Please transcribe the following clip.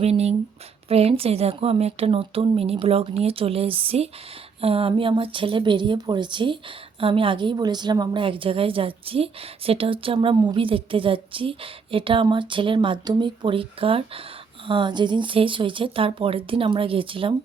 Evening friends, এই দেখো আমি একটা নতুন মিনি ব্লগ নিয়ে চলে এসেছি। আমি আমার ছেলে বেরিয়ে পড়েছি। আমি আগেই বলেছিলাম আমরা এক জায়গায় যাচ্ছি, সেটা হচ্ছে আমরা মুভি দেখতে যাচ্ছি। এটা আমার ছেলের মাধ্যমিক পরীক্ষার যেদিন শেষ হয়েছে তার পরের দিন আমরা গেছিলাম।